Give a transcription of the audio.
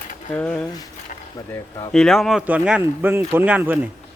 เออ สวัสดีครับ นี่แล้วมาตรวจงานเบิ่งผลงานเพิ่นนี่